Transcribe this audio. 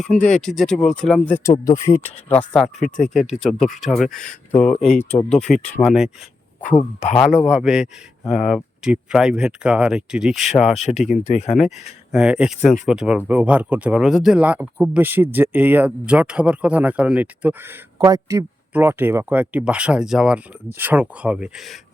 দেখুন যে এটি যেটি বলছিলাম যে 14 ফিট রাস্তা, 8 ফিট থেকে এটি 14 ফিট হবে। তো এই 14 ফিট মানে খুব ভালোভাবে একটি প্রাইভেট কার, একটি রিক্সা সেটি কিন্তু এখানে এক্সচেঞ্জ করতে পারবে, ওভার করতে পারবে। যদি খুব বেশি যে এই জট হবার কথা না, কারণ এটি তো কয়েকটি প্লটে বা কয়েকটি বাসায় যাওয়ার সড়ক হবে।